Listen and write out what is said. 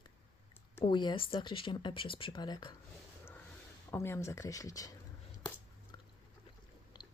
U jest, zakreśliłam E przez przypadek. O miałam zakreślić.